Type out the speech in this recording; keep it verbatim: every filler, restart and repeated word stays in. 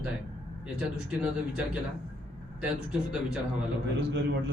आहे याच्या दृष्टीनं जर विचार केला, त्या दृष्टीने सुद्धा विचार हवा. बेरोजगारी वाढली.